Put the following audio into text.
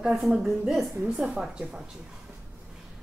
Care să mă gândesc, nu să fac ce face ea.